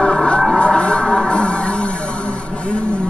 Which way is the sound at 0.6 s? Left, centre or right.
Left.